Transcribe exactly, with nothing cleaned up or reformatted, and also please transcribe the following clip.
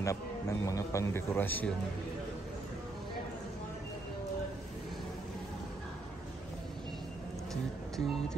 Hanap ng mga pangdekorasyon.